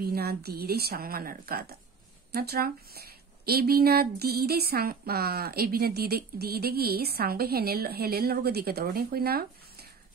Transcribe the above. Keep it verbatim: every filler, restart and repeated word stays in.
ꯅ D E ꯗꯩ ꯁꯥꯡ ꯃꯥꯟꯅꯔꯀꯥꯟꯗ ꯅꯠꯇ꯭ꯔꯥ? A B ꯅ D E ꯗꯩ ꯁꯥꯡ, A B ꯅ D D E ꯗꯒꯤ ꯁꯥꯡꯕ ꯍꯦꯜꯂꯦ ꯂꯧꯔꯒꯗꯤ ꯀꯩꯗꯧꯔꯅꯤ ꯑꯩꯈꯣꯏꯅ?